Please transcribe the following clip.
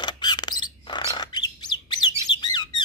(no speech)